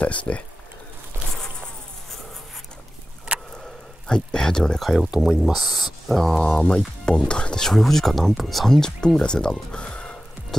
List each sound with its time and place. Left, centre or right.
0.0 s speech: left
3.3 s a sound: right
4.1 s speech: centre
4.7 s speech: centre
7.1 s speech: centre